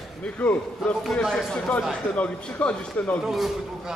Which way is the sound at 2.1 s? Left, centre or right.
Left.